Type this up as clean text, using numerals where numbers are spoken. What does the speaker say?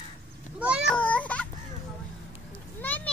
बोलो।